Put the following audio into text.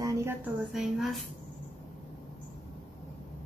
ありがとうございます。